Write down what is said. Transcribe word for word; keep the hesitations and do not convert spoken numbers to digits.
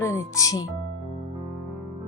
নিচ্ছি।